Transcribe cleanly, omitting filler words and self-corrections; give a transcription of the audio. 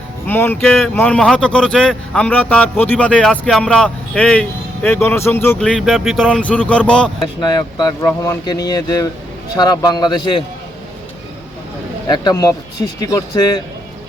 মনকে মর্মাহত করেছে। আমরা তার প্রতিবাদে আজকে আমরা এই গণসংযোগ লিফলেট বিতরণ শুরু করব। দেশনায়ক তারেক রহমানকে নিয়ে যে সারা বাংলাদেশে একটা মব সৃষ্টি করছে।